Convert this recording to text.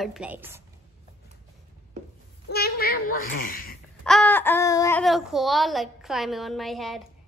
Place. Uh-oh, I have a koala climbing on my head.